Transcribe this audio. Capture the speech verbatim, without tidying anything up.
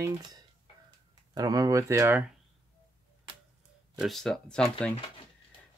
Things. I don't remember what they are. There's so something.